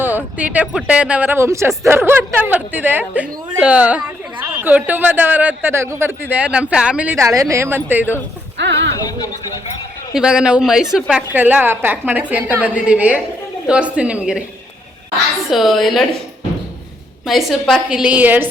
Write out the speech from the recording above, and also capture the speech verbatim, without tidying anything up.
ತೀಟೆ ಪುಟ್ಟಯ್ಯನವರ ವಂಶಸ್ಥರು ಅಂತ ಬರ್ತಿದೆ. ಸೊ ಕುಟುಂಬದವರು ಅಂತ ನಗು ಬರ್ತಿದೆ. ನಮ್ಮ ಫ್ಯಾಮಿಲಿದ ಹಳೆ ನೇಮ್ ಅಂತ ಇದು. ಇವಾಗ ನಾವು ಮೈಸೂರು ಪಾಕ್ ಎಲ್ಲ ಪ್ಯಾಕ್ ಮಾಡೋಕ್ಕೆ ಅಂತ ಬಂದಿದ್ದೀವಿ. ತೋರಿಸ್ತೀನಿ ನಿಮಗೆ ರೀ. ಸೊ ಎಲ್ಲೋಡಿ, ಮೈಸೂರು ಪಾಕ್ ಇಲ್ಲಿ ಎರಡು.